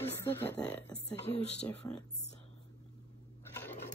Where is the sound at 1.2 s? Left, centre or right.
Left.